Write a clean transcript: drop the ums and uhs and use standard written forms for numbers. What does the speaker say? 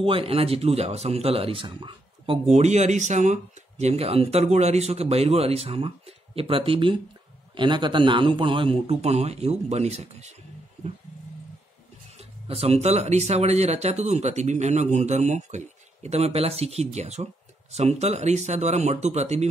હોય એના જેટલું જ આવે સમતલ અરીસામાં. પણ ગોળી અરીસામાં, જેમ કે અંતર્ગોળ અરીસો કે બહિર્ગોળ અરીસામાં, એ પ્રતિબિંબ એના કરતાં નાનું પણ હોય, મોટું પણ હોય, એવું બની શકે છે. સમતલ અરીસા વડે જે રચાતું હતું ને પ્રતિબિંબ, એમના ગુણધર્મો કઈ એ તમે પહેલાં શીખી જ ગયા છો. સમતલ અરીસા દ્વારા મળતું પ્રતિબિંબ.